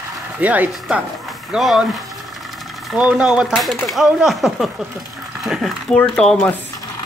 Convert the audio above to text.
Yeah, it's stuck. Go on. Oh no, what happened to... Oh no! Poor Thomas.